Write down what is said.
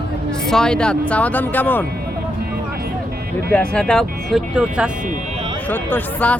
6 দাঁত। চাওয়া দাম কেমন? বেচা দাও 70 চাচ্ছি। 70।